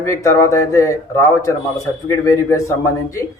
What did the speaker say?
Week తర్వాత అయితే రావచ్చు అనమాట సర్టిఫికేట్ వెరిఫికేషన్ సంబంధించి.